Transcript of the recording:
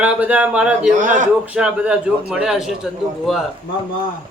આ બધા મારા દેવના જોગ છે, આ બધા જોગ મળ્યા છે ચંદુ ભુવા.